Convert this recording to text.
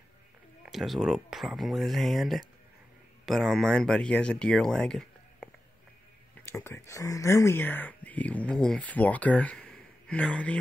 There's a little problem with his hand, but I don't mind, but he has a deer leg. Okay, so then we have the Wolfwalker. Now, the